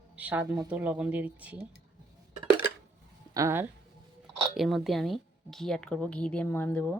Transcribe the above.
স্বাদ মতো লবণ দিয়ে দিচ্ছি। আর এর মধ্যে আমি ঘি অ্যাড করবো, ঘি দিয়ে ময়াম দেবো।